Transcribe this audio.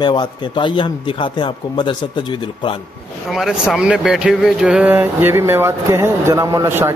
मेवात के हैं। तो आइए हम दिखाते हैं आपको मदरसा तजवीदुल कुरान। हमारे सामने बैठे हुए जो है ये भी मेवात के हैं, जनाब मौलाना।